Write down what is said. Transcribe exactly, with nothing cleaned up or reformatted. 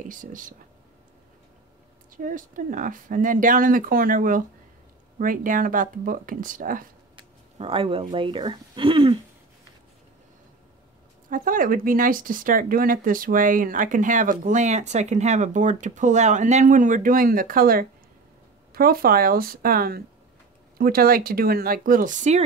Cases. Just enough. And then down in the corner we'll write down about the book and stuff. Or I will later. I thought it would be nice to start doing it this way, and I can have a glance, I can have a board to pull out. And then when we're doing the color profiles, um, which I like to do in like little series,